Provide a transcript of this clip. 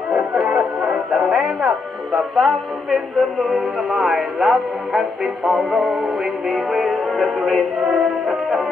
The man up above in the moon, my love, has been following me with a grin.